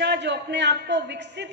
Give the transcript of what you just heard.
जो अपने आप को विकसित।